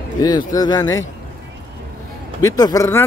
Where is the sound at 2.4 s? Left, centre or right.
Centre.